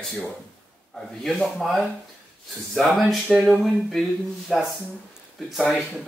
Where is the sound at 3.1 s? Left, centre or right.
Centre.